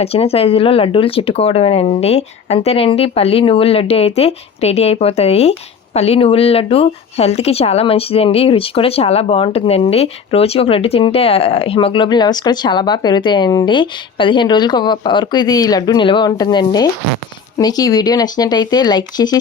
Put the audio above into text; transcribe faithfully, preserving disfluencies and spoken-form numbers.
నచ్చిన సైజులో లడ్డూలు చుట్టుకోవడమేనండి. అంతేనండి, పల్లి నువ్వుల లడ్డు అయితే రెడీ అయిపోతుంది. పల్లి నువ్వుల లడ్డు హెల్త్కి చాలా మంచిదండి. రుచి కూడా చాలా బాగుంటుందండి. రోజుకి ఒక లడ్డు తింటే హిమోగ్లోబిన్ లెవెల్స్ కూడా చాలా బాగా పెరుగుతాయండి. పదిహేను రోజుల వరకు ఇది లడ్డు నిల్వ ఉంటుందండి. మీకు ఈ వీడియో నచ్చినట్టయితే లైక్ చేసి.